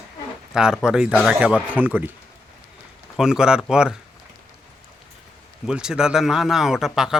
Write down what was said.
তারপরেই দাদাকে আবার ফোন করি। ফোন করার পর বলছে, দাদা না না, ওটা পাকা।